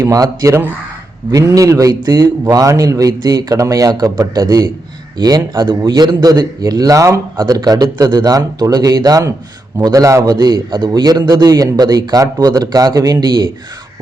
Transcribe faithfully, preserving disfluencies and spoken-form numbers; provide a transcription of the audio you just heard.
மாத்திரம் விண்ணில் வைத்து வானில் வைத்து கடமையாக்கப்பட்டது. ஏன்? அது உயர்ந்தது. எல்லாம் அதற்கு அடுத்தது தான், தொழுகைதான் முதலாவது. அது உயர்ந்தது என்பதை காட்டுவதற்காக வேண்டியே.